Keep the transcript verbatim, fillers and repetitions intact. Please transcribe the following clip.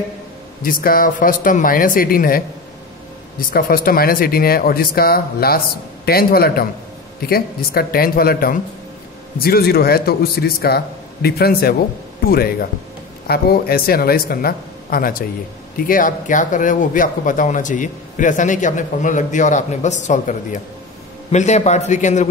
जिसका first term minus eighteen है, जिसका first term minus eighteen है और जिसका लास्ट टेंथ वाला टर्म, ठीक है, जिसका टेंथ वाला term zero zero है, तो उस सीरीज का डिफरेंस है वो टू रहेगा। आपको ऐसे एनालाइज करना आना चाहिए, ठीक है। आप क्या कर रहे हो वो भी आपको पता होना चाहिए। फिर ऐसा नहीं कि आपने फॉर्मूला रख दिया और आपने बस सॉल्व कर दिया। मिलते हैं पार्ट थ्री के अंदर।